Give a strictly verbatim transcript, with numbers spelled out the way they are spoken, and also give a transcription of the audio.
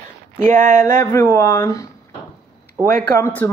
Yeah, hello everyone. Welcome to.